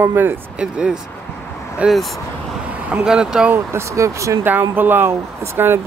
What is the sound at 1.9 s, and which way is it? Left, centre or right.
Speech, centre.